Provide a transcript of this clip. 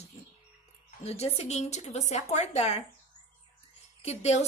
No dia seguinte que você acordar, que Deus